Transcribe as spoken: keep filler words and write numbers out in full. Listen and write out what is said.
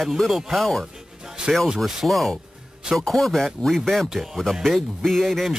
Little power. Sales were slow, so Corvette revamped it with a big V eight engine.